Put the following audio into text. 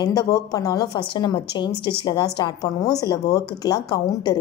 எந்த ஒர்க் பண்ணாலும் ஃபஸ்ட்டு நம்ம செயின் ஸ்டிச்சில் தான் ஸ்டார்ட் பண்ணுவோம். சில ஒர்க்குக்கெலாம் கவுண்ட்.